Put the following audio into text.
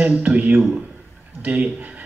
To you the